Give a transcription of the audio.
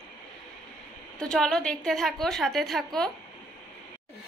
তো চলো দেখতে থাকো, সাথে থাকো।